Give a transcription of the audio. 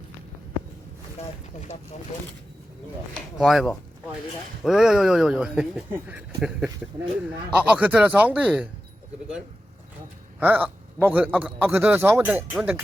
ได้ต้องจับสองคน พลอยบ่ ปล่อยดีนะ โอ้ยโอ้ยโอ้ยโอ้ยโอ้ย มันลืมนะ เอาขึ้นเทอละสองดิ เอาขึ้นไปก่อน ฮะบ่ขึ้นเอาขึ้นเทอละสองมันจัง